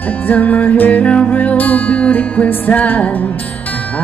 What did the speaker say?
I done my hair real beauty queen style.